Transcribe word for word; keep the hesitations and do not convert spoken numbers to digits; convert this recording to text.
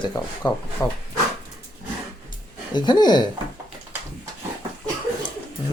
খাও খাও খাও এখানে।